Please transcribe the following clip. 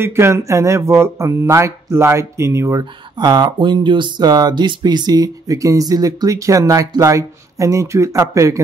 You can enable a night light in your Windows this PC. You can easily click here night light and it will appear. You can